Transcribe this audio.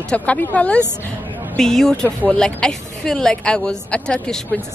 Topkapi Palace, beautiful. Like, I feel like I was a Turkish princess.